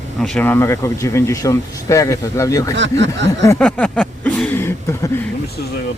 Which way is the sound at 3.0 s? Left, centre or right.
Right.